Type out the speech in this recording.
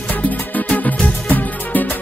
(no speech)